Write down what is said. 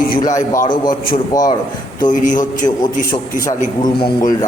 জুলাই 12 বছর পর তৈরি হচ্ছে অতি শক্তিশালী গুরুমঙ্গল।